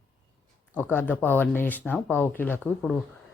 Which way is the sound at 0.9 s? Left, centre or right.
Centre.